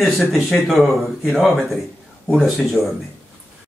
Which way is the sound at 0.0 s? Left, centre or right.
Centre.